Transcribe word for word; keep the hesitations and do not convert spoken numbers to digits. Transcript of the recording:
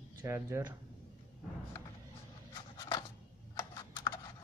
Charger.